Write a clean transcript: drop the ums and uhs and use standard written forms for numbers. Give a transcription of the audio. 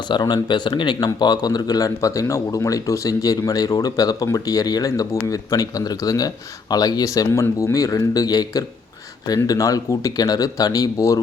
சரவணன் பேசுகிறேங்க. இன்றைக்கி நம்ம பார்க்க வந்திருக்க லேண்ட் பார்த்தீங்கன்னா உடுமலை டு செஞ்சேரிமலை ரோடு பெதப்பம்பட்டி ஏரியாவில் இந்த பூமி விற்பனைக்கு வந்திருக்குதுங்க. அழகிய செம்மண் பூமி, 2 ஏக்கர் 2 நாள் கூட்டு கிணறு, தனி போர்.